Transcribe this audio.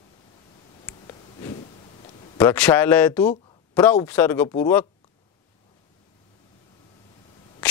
प्रक्षालयतु प्र उपसर्ग पूर्वक।